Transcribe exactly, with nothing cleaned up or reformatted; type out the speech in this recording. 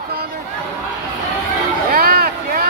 Saunders. Yes, yes.